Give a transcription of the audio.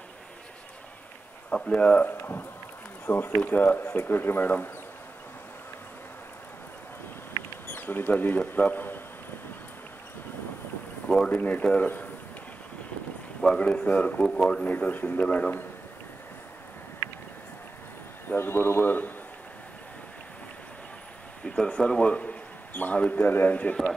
आपल्या संस्थेच्या secretary madam Sunitaji Jagtap, coordinator Bagade sir, co coordinator Shinde madam, त्याचबरोबर इतर सर्व महाविद्यालयांचे.